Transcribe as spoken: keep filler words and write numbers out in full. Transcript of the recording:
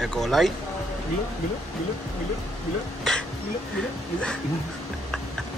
Ecolite.